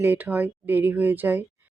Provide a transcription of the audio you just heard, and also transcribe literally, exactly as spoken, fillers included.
Late হয়, দেরি হয়ে যায়।